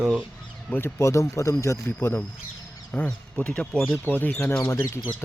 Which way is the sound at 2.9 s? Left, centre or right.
Left.